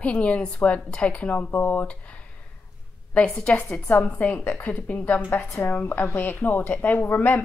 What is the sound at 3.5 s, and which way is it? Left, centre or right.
Speech, left.